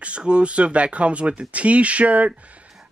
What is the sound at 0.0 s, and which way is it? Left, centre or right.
Speech, right.